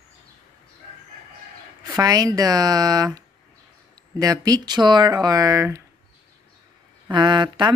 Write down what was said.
Find the picture or